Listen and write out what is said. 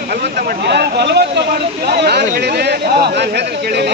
ಬಲವಂತ ಮಾಡ್ತೀರಾ? ಬಲವಂತ ಮಾಡುತ್ತಿಲ್ಲ. ನಾನು ಹೇಳಿದೆ, ನಾನು ಹೇಳಿದ್ರೆ ಕೇಳಿ.